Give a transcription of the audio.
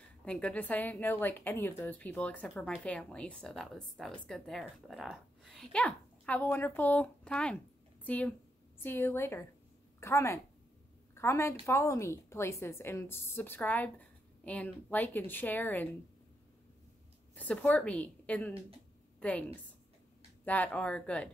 Thank goodness I didn't know like any of those people except for my family, so that was good there. But yeah, have a wonderful time. See you later. Comment, follow me places, and subscribe and like and share and support me in things that are good.